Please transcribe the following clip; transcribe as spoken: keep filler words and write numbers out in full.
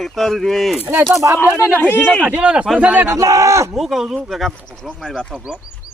ખેતર રે. એટલે એ તો બાપ દાદાને પેઢીનો કાઢેલો રસ્તો છે લે ગગલા. હું કહું છું કાકા, હોભળો મારી વાત હોભળો.